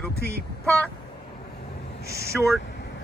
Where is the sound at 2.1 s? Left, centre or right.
Left.